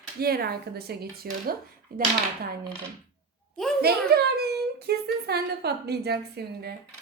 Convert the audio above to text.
Diğer arkadaşa geçiyordu. Bir daha at anneciğim. Rengarenk. Kesin sen de patlayacak şimdi.